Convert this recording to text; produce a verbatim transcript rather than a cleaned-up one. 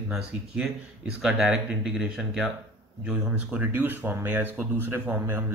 लिखना सीखिए। इसका डायरेक्ट इंटीग्रेशन क्या, जो हम इसको रिड्यूस फॉर्म में या इसको दूसरे फॉर्म में हम।